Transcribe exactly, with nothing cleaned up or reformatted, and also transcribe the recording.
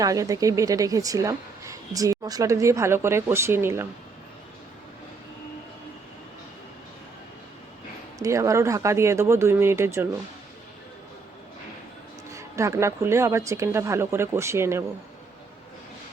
আগে থেকেই বেটে রেখেছিলাম। জি মশলাটা দিয়ে ভালো করে কষিয়ে নিলাম। দিয়ে আবারও ঢাকা দিয়ে দেবো দুই মিনিটের জন্য। ঢাকনা খুলে আবার চিকেনটা ভালো করে কষিয়ে নেব।